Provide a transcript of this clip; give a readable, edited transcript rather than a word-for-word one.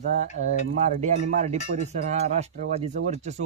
आता मार्डी आणि मार्डी परिसर हा राष्ट्रवादीचं वर्चस्व.